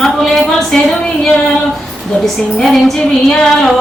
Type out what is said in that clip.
లేకొల్ సేదు వియ్యాలో, దొడ్డి సింగరించి వియ్యాలో.